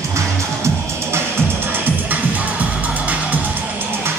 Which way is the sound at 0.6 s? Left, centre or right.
Right.